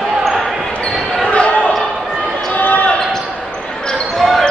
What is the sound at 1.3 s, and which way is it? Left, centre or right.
Basketball bounce, left.